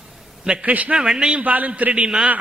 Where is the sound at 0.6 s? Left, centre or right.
Right.